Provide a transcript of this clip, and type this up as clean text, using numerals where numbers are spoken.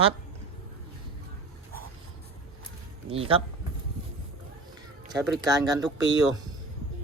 นี่ครับ ใช้บริการกันทุกปีอยู่